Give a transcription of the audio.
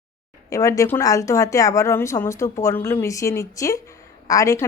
এবার দেখুন আলতো হাতে আবারও আমি সমস্ত উপকরণগুলো মিশিয়ে নিচ্ছি। আর এখানে